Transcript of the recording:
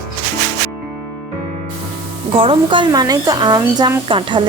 গরমকাল মানে তো আম, জাম, কাঁঠালের।